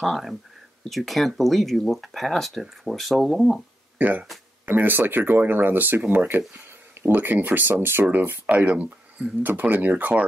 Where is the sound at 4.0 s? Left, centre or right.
Right.